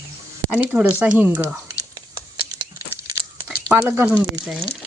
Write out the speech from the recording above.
आणि थोडासा हिंग. पालक घालून घ्यायचा आहे.